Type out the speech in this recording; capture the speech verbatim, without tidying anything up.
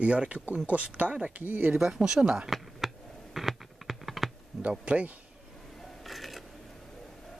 E a hora que eu encostar aqui, ele vai funcionar. Dá o play.